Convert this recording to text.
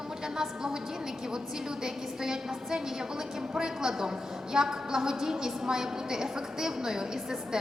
Тому для нас, благодійників, оці люди, які стоять на сцені, є великим прикладом, як благодійність має бути ефективною і системною.